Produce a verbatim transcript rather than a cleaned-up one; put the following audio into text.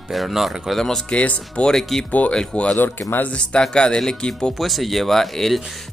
Pero no, recordemos que es por equipo, el jugador que más destaca del equipo pues se lleva el